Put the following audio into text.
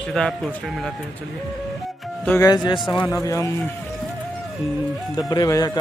सीधा आपको हॉस्टल मिलाते हैं, चलिए। तो गाइस ये सामान अभी हम डबरे भैया का।